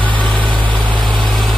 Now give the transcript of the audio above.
(no speech)